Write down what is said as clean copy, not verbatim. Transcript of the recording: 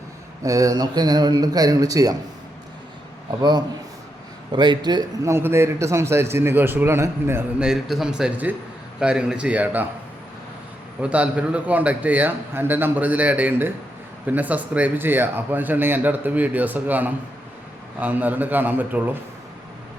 നമുക്ക് എങ്ങനെ വേണമെങ്കിലും കാര്യങ്ങൾ ചെയ്യാം. അപ്പോൾ റേറ്റ് നമുക്ക് നേരിട്ട് സംസാരിച്ച്, നെഗോഷ്യബിളാണ്, നേരിട്ട് സംസാരിച്ച് കാര്യങ്ങൾ ചെയ്യാം കേട്ടോ. അപ്പോൾ താല്പര്യമുള്ള കോൺടാക്റ്റ് ചെയ്യാം. എന്റെ നമ്പർ ഇതിൽ ആഡ് ചെയ്യുന്നുണ്ട്. പിന്നെ സബ്സ്ക്രൈബ് ചെയ്യുക. അപ്പോൾ വെച്ചിട്ടുണ്ടെങ്കിൽ എന്റെ അടുത്ത വീഡിയോസൊക്കെ കാണാം, അന്നേരം കാണാൻ പറ്റുള്ളൂ.